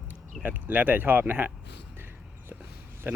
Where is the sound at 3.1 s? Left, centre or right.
Right.